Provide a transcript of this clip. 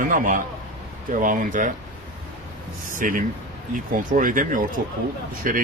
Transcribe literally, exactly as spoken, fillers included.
Ama devamında Selim iyi kontrol edemiyor topu. Dışarıya.